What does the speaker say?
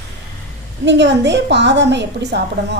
நீங்கள் வந்து பாதாமை எப்படி சாப்பிடணும்?